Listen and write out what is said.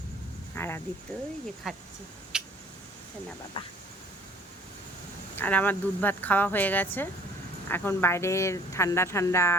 আর আদিত্য ওই যে খাচ্ছে না বাবা। আর আমার দুধ ভাত খাওয়া হয়ে গেছে। এখন বাইরের ঠান্ডা ঠান্ডা।